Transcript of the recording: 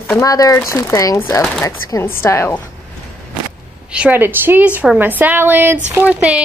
The mother, 2 things of Mexican style shredded cheese for my salads, 4 things.